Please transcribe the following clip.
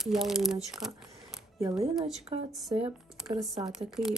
Ялиночка. Ялиночка — це краса. Такий.